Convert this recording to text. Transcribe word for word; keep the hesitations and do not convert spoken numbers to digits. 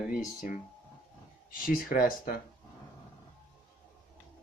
Вісім. Шість хреста.